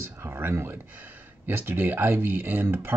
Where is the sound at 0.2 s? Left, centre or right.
Right.